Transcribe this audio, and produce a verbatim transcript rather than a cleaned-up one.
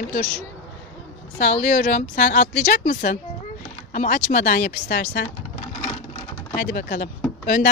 Dur. Sallıyorum. Sen atlayacak mısın? Ama açmadan yap istersen. Hadi bakalım. Önden.